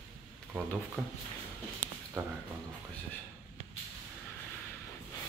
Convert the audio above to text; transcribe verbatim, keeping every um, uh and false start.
Кладовка. Вторая кладовка здесь.